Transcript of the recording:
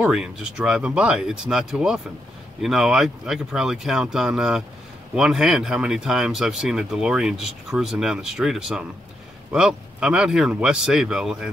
DeLorean just driving by. It's not too often. You know, I could probably count on one hand how many times I've seen a DeLorean just cruising down the street or something. Well, I'm out here in West Sayville, and